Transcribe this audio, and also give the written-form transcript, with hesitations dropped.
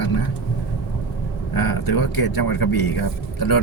นะ ถือว่าเขตจังหวัดกระบี่ครับถนน